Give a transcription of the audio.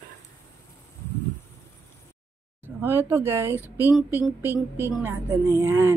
So, ito guys, ping, ping, ping, ping natin. Ayan.